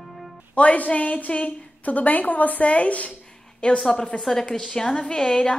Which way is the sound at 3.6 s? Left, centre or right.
Left.